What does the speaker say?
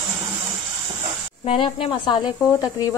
मैंने अपने मसाले को तकरीबन